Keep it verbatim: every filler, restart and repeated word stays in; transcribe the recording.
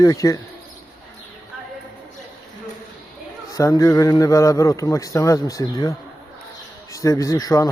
Diyor ki sen diyor benimle beraber oturmak istemez misin diyor. İşte bizim şu an.